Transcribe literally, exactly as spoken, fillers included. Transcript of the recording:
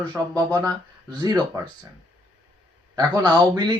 সম্ভাবনা zero percent. এখন আওয়ামী লীগ।